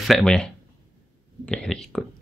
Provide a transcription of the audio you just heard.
Flat punya. Okay, kita ikut.